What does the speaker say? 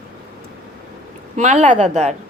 মালা দাদার।